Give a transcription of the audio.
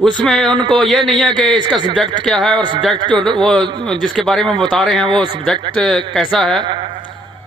उसमें उनको ये नहीं है कि इसका सब्जेक्ट क्या है और सब्जेक्ट जो वो जिसके बारे में बता रहे हैं वो सब्जेक्ट कैसा है।